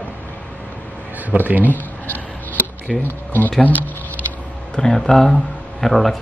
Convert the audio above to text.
Seperti ini. Oke, kemudian ternyata error lagi.